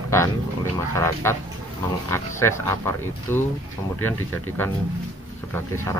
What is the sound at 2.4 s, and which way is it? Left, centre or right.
Speech, centre.